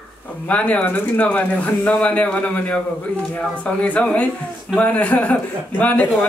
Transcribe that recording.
माने भनौँ कि नमाने भनौँ, नमाने भनौँ भने अब यहाँ सँगै छौँ है, मानेको।